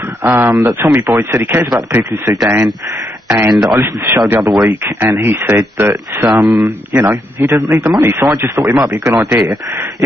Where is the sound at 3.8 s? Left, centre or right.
Right.